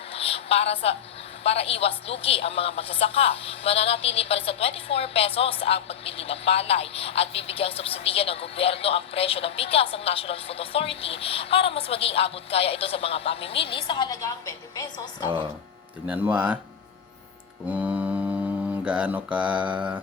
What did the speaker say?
Para iwas lugi ang mga magsasaka, mananatili pa rin sa 24 pesos ang pagbili ng palay at bibigyang subsidiya ng gobyerno ang presyo ng bigas ng National Food Authority para mas maging abot kaya ito sa mga mamimili sa halagang 20 pesos kada Oh, tingnan mo ah. Kung gaano ka.